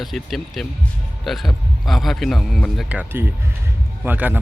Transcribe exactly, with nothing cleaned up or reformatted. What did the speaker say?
สิทธิ์เต็มๆนะครับเอาภาพพี่น้องบรรยากาศที่ ว่าการ.